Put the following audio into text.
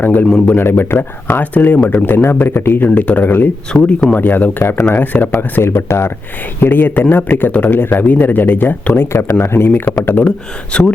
வாரங்கள் முன்பு நடைபெற்ற ஆஸ்திரேலியா மற்றும் தென்னாப்பிரிக்க T20 தொடர்களில் சூரியகுமார் யாதவ் கேப்டனாக சிறப்பாக செயல்பட்டார். இடையே தென்னாப்பிரிக்க தொடரில் ரவீந்திர ஜடேஜா துணை கேப்டனாக நியமிக்கப்பட்டதோடு.